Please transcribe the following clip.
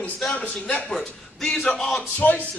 Establishing networks. These are all choices.